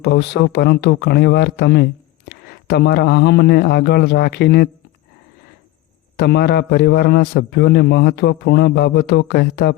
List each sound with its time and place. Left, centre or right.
0.0 s a man's voice: left
6.1 s a man's voice: left